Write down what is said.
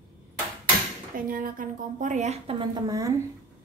Kita nyalakan kompor ya teman-teman.